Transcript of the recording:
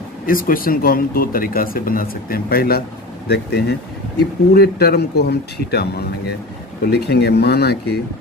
इस क्वेश्चन को हम दो तरीका से बना सकते हैं। पहला देखते हैं, ये पूरे टर्म को हम थीटा मान लेंगे, तो लिखेंगे माना कि।